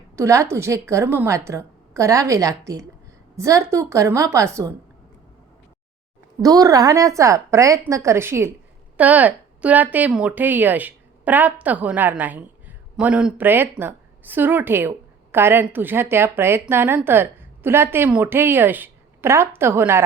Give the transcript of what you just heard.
तुला तुझे कर्म मात्र करावे लागतील. जर तू कर्मापासून दूर राहण्याचा प्रयत्न करशील तर तुला ते मोठे यश प्राप्त होणार नाही. म्हणून प्रयत्न सुरू ठेव, कारण तुझ्या त्या प्रयत्नानंतर तुला ते मोठे यश प्राप्त होणार.